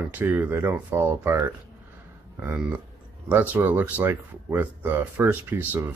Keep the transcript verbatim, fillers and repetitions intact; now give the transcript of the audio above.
Too, they don't fall apart. And that's what it looks like with the first piece of